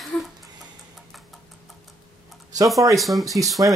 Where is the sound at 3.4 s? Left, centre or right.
Right.